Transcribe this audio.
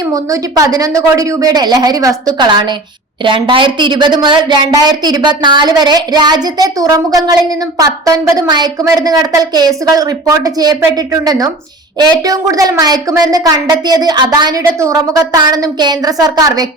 311 കോടി രൂപയുടെ ലഹരി വസ്തുക്കളാണ്. 2020 മുതൽ 2024 വരെ രാജ്യത്തെ തുറമുഖങ്ങളിൽ നിന്നും 19 മയക്കുമരുന്ന് കടത്തൽ കേസുകൾ റിപ്പോർട്ട് ചെയ്യപ്പെട്ടിട്ടുണ്ടെന്നും ഏറ്റവും കൂടുതൽ മയക്കുമരുന്ന് കണ്ടെത്തിയത് അദാനിയുടെ തുറമുഖത്താണെന്നും കേന്ദ്ര സർക്കാർ.